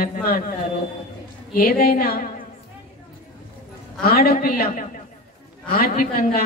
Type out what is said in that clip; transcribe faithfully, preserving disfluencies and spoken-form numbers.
మెప్మా అంటారు. ఏదైనా ఆడపిల్ల ఆర్థికంగా.